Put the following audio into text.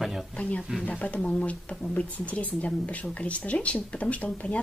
Понятный, да, поэтому он может быть интересен для большого количества женщин, потому что он понятный.